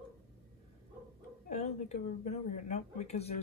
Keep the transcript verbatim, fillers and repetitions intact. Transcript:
I don't think I've ever been over here. Nope, because there's